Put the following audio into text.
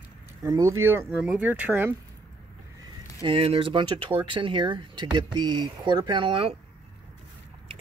Remove your trim, and there's a bunch of Torx in here to get the quarter panel out.